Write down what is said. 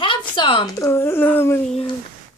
Have some. Oh, I don't know how many.